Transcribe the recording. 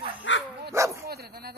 Смотрит, смотрит, она.